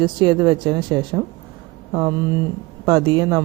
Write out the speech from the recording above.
Adjust ചെയ്ത് വെച്ചതിന് ശേഷം പതിയെ.